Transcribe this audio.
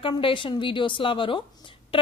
Recommendation வீடியோஸ்லாம் வரும்.